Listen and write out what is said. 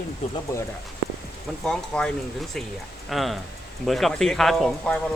จุดระเบิดอ่ะ มันฟ้องคอย1 ถึง 4อ่ะ เหมือนกับ C-Class ผม คอยมัน